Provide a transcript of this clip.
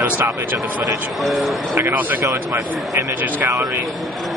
No stoppage of the footage. I can also go into my images gallery.